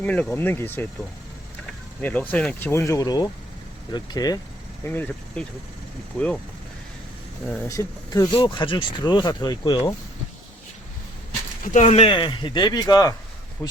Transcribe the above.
백미러가 없는 게 있어요 또. 근데 럭셔리는 기본적으로 이렇게 백미러 있고요. 시트도 가죽 시트로 다 되어 있고요. 그 다음에 내비가.